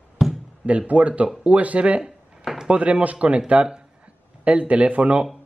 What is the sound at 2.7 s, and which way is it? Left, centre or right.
Speech, right.